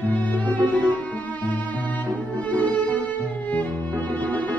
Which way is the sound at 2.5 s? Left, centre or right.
Left.